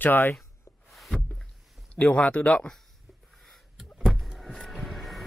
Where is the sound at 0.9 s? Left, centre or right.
Centre.